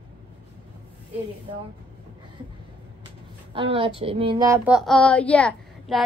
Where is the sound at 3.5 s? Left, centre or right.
Centre.